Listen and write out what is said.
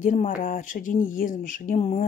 Шидин марат, шидин езм, шидин.